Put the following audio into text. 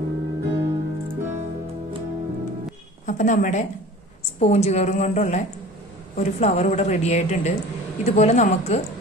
അപ്പം നമ്മുടെ സ്പോഞ്ച് കവറും കൊണ്ടുള്ള ഒരു ഫ്ലവർ ഇവിടെ റെഡി ആയിട്ടുണ്ട്. ഇതുപോലെ നമുക്ക്